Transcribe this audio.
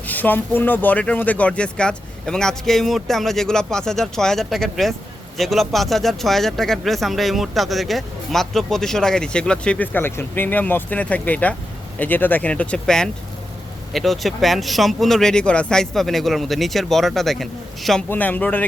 সম্পূর্ণ বডিটার মধ্যে গর্জিয়াস কাজ। এবং আজকে এই মুহূর্তে আমরা যেগুলো 5000 6000 টাকার ড্রেস, যেগুলো 5000 6000 টাকার ড্রেস আমরা এই মুহূর্তে আপনাদেরকে মাত্র 2500 টাকায় দিচ্ছি। এগুলো three piece collection, premium মসলিনে থাকবে এটা। এই যেটা দেখেন, এটা হচ্ছে প্যান্ট, এটা হচ্ছে প্যান্ট, সম্পূর্ণ রেডি করা, সাইজ পাবেন এগুলোর মধ্যে। নিচের বড়টা দেখেন, সম্পূর্ণ এমব্রয়ডারি।